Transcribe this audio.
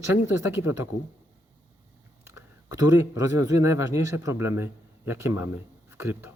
Chainlink to jest taki protokół, który rozwiązuje najważniejsze problemy, jakie mamy w krypto.